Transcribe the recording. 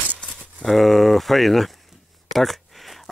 Фаина. Так.